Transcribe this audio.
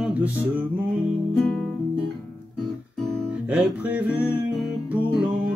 De ce monde est prévue pour l'an.